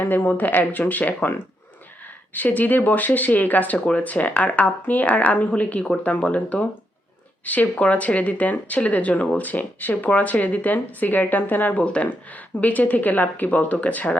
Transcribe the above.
মধ্যে একজন সে এখন। সে জিদের বশে সে এই কাজটা করেছে। আর আপনি আর আমি হলে কি করতাম বলেন তো? শেভ করা ছেড়ে দিতেন, ছেলেদের জন্য বলছি, শেভ করা ছেড়ে দিতেন, সিগারেট টানতেন আর বলতেন, বেঁচে থেকে লাভ কি বল তোকে ছাড়া।